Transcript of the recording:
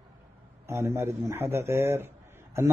أنا ما أريد من حدا غير.